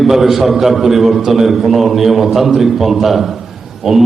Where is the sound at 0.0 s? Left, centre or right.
Centre.